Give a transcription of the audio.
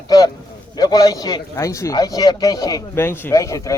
70, 79, 80. 80, 81. 82. 82, 83.